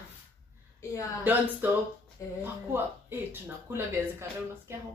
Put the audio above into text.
Don't stop. Pakua, tunakula viazi karai, unasikia.